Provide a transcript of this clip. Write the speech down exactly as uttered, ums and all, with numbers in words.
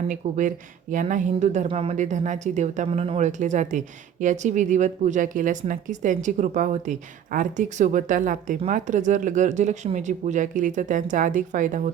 आणि कुबेर यांना हिंदू धर्मामध्ये धनाची देवता म्हणून ओळखले जाते. याची विधिवत पूजा केल्यास नक्कीच त्यांची कृपा होते, आर्थिक सोबता लाभते. मात्र जर गजलक्ष्मीची पूजा केली तर त्यांचा अधिक फायदा होतो.